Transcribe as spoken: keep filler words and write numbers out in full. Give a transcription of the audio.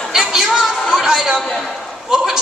If you were a food item, what would